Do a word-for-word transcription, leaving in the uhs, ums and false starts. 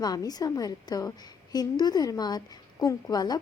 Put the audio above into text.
स्वामी समर्थ. हिंदू धर्मात कुंकवाला.